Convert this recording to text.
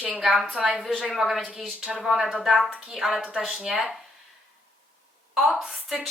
Sięgam, co najwyżej mogę mieć jakieś czerwone dodatki, ale to też nie. Od stycznia.